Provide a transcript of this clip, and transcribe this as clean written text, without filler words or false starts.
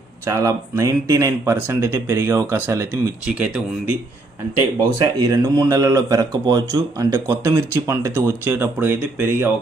చాలా 99% అయితే పెరిగే అవకాశాలు అయితే మిర్చికి అయితే ఉంది. అంటే బహుశా ఈ 2-3 నెలల్లో పెరగకపోవచ్చు. అంటే కొత్త మిర్చి పంట అయితే వచ్చేటప్పుడు అయితే పెరిగే.